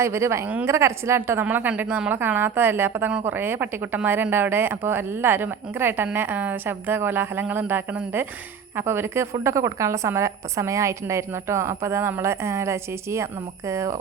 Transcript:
ഇവർ ഭയങ്കര കരച്ചിലാണ് കേട്ടോ, നമ്മളെ കണ്ടിട്ട്, നമ്മളെ കാണാത്തതല്ലേ. അപ്പോൾ തങ്ങൾ കുറേ പട്ടിക്കുട്ടന്മാരുണ്ട് അവിടെ. അപ്പോൾ എല്ലാവരും ഭയങ്കരമായിട്ട് തന്നെ ശബ്ദ കോലാഹലങ്ങൾ ഉണ്ടാക്കുന്നുണ്ട്. അപ്പോൾ അവർക്ക് ഫുഡൊക്കെ കൊടുക്കാനുള്ള സമയമായിട്ടുണ്ടായിരുന്നു കേട്ടോ. അപ്പോൾ അതാ നമ്മളെ ചേച്ചി നമുക്ക്